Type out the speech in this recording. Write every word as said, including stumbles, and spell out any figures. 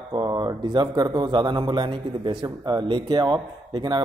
Deserve करते हो ज़्यादा नंबर लाने की तो बेशक लेके आओ आप, लेकिन।